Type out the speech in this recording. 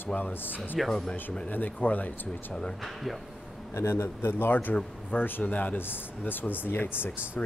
Well as probe measurement, and they correlate to each other. Yeah. And then the larger version of that is, this one's the 863.